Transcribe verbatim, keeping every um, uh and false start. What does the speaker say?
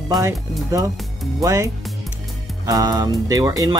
By the way. Um, they were in my